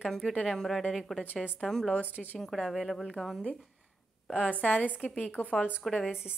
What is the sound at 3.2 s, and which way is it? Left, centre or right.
Speech, left.